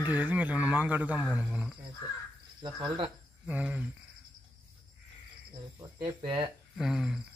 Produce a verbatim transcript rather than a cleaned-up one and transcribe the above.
இங்கே எதுவுமே இல்லை, ஒன்று மாங்காடு தான் போகணும் போகணும். சரி சரி, இல்லை சொல்கிறேன். ம். டேப்பு. ம்.